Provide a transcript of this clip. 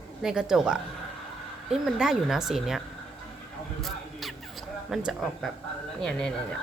ในกระจกอะ่ะ เอ๊ะมันได้อยู่นะสีเนี้ย มันจะออกแบบเนี่ยเนี่ยเนี่ย